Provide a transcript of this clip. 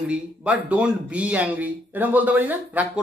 বা don't be angry, এরকম বলতে পারি না? রাগ।